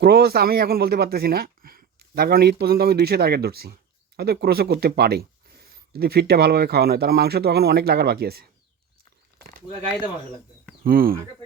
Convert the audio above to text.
Cross আমি এখন বলতে পারতেছি না, তার কারণ ঈদ পর্যন্ত আমি 200 টার্গেট ধরছি, হয়তো ক্রসও করতে পারি যদি ফিটটা ভালোভাবে খাওয়ানো হয়। তার মাংস তো এখন অনেক লাগার বাকি আছে। পুরো গাড়িতে মাংস লাগবে। হুম।